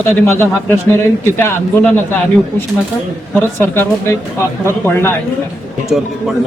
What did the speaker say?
आधी माझा हा प्रश्न राहील की त्या आंदोलनाचा आणि उपोषणाचा खरंच सरकारवर काही फरक पडला आहे का? तुमच्यावरती पडला.